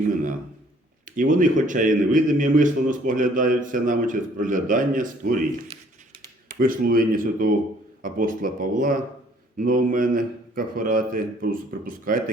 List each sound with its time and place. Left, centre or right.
1.0 s a man's voice: right
6.6 s a man's voice: right